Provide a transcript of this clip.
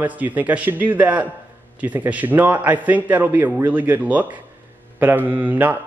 Do you think I should do that? Do you think I should not? I think that'll be a really good look, but I'm not.